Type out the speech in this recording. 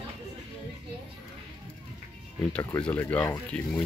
Muita coisa legal aqui,